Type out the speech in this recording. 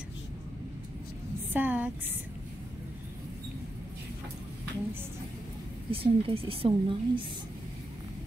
Socks. Guys, this one, guys, is so nice.